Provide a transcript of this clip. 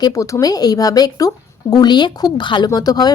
প্রথমে এইভাবে একটু গুলিয়ে খুব ভালো মতোভাবে।